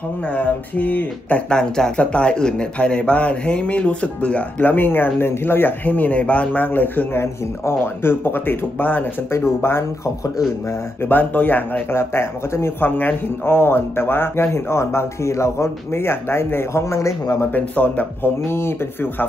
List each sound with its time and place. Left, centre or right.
0.3 s speech: left
1.5 s speech: centre; by 9.1 s left
9.3 s speech: left
11.0 s speech: left
11.9 s speech: left
12.8 s speech: left
13.5 s speech: left
16.8 s a man's voice: left
17.5 s speech: left
18.4 s speech: left